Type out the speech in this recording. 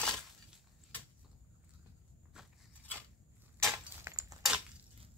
(no speech)